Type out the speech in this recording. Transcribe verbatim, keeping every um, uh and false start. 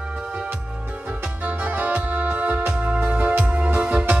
(no speech)